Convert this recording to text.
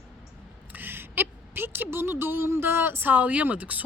Peki bunu doğumda sağlayamadık.